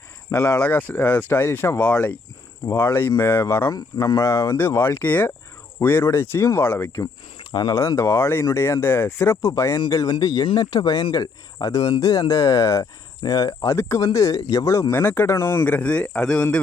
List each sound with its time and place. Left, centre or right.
0.3 s speech: left
2.6 s speech: left
3.8 s speech: left
4.5 s speech: left
7.5 s speech: left
7.8 s speech: left
10.1 s speech: left
13.7 s speech: left
14.0 s speech: left
14.9 s speech: left
15.6 s a man's voice: centre